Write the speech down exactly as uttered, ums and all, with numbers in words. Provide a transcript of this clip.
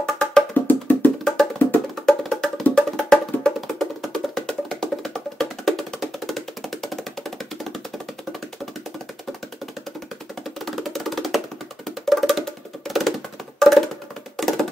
(no speech)